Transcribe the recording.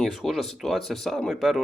Схожа ситуація в самий перший.